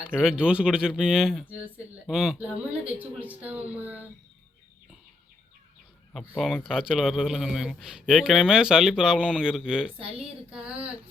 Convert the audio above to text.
ஏதோ juice குடிச்சிருப்பீங்க. Juice இல்லை. ம். லெமனை தைச்சு குளிச்சுட்டாமாம்மா. அப்போ உனக்கு காய்ச்சல் வர்றதுல சந்தேகம். ஏற்கனவே சளி ப்ராப்ளம் உனக்கு இருக்குது. சளி இருக்கா?